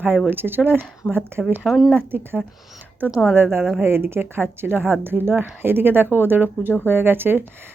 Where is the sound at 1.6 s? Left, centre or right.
Centre.